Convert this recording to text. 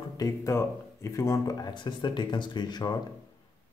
If you want to access the taken screenshot,